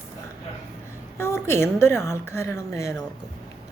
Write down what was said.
ഞാൻ ഓർക്കും എന്തൊരാൾക്കാരാണെന്ന് ഞാൻ ഓർക്കും.